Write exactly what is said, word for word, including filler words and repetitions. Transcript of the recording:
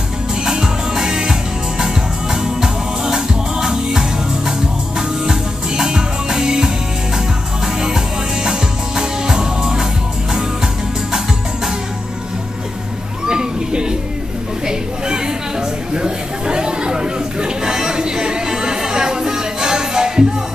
Okay.